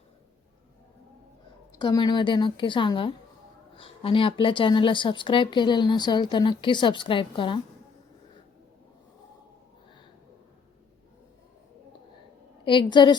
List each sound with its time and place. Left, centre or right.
1.7 s speech: centre
12.6 s speech: left